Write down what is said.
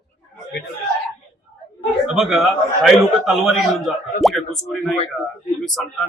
बघा, काही लोक तलवारी घेऊन जातात. ठीक आहे, घुसखोरी नाही का? तुम्ही संतान.